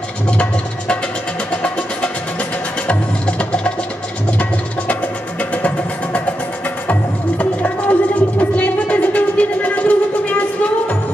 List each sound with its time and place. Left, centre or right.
0.3 s music: left
5.4 s vehicle: left
6.9 s music: left